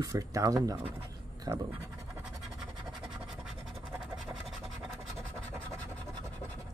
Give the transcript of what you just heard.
For $1,000. Kaboom.